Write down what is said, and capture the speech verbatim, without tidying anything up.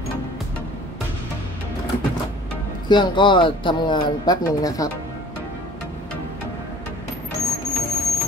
เครื่องก็ทำงานแป๊บหนึ่งนะครับ